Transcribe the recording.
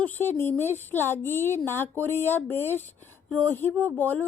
সে নিমেষ লাগি না করিয়া বেশ রহিব বল।